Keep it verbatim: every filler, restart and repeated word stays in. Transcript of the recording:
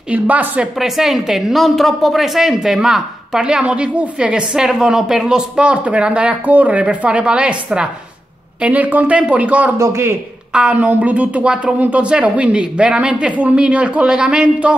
Il basso è presente, non troppo presente, ma parliamo di cuffie che servono per lo sport, per andare a correre, per fare palestra. E nel contempo ricordo che hanno un Bluetooth quattro punto zero, quindi veramente fulmineo il collegamento.